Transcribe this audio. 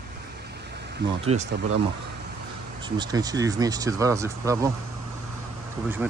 No, tu jest ta brama. Myśmy skręcili w mieście dwa razy w prawo, to byśmy